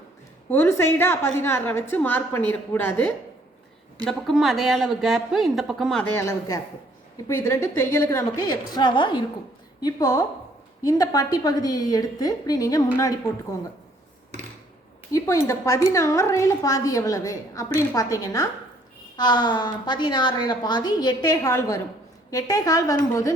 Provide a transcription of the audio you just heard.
ஒரு சைடாக 16.5 வச்சு மார்க் பண்ணிடக்கூடாது. இந்த பக்கமும் அதே அளவு கேப்பு, இந்த பக்கமும் அதே அளவு கேப்பு. இப்போ இது ரெண்டு தையலுக்கு நமக்கு எக்ஸ்ட்ராவாக இருக்கும். இப்போது இந்த பட்டி பகுதியை எடுத்து இப்படி நீங்கள் முன்னாடி போட்டுக்கோங்க. இப்போ இந்த 16.5 பாதி எவ்வளவு அப்படின்னு பார்த்தீங்கன்னா 16.5 பாதி 8.25 வரும். 8.25 வரும்போது.